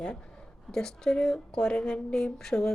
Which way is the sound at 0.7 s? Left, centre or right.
Centre.